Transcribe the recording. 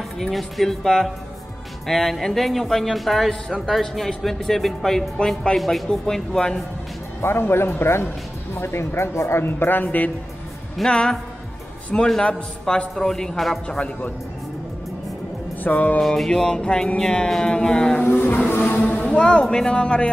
Yun yung steel pa. Ayan. And then yung kanyang tires, ang tires niya is 27.5 by 2.1. Parang walang brand. Makita yung brand or unbranded na small knobs, fast rolling harap tsaka likod. So, yung kanyang wow, may nangangarera.